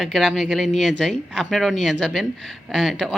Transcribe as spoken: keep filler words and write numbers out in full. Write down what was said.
গ্রামে গেলে নিয়ে যাই, আপনারাও নিয়ে যাবেন। এটা।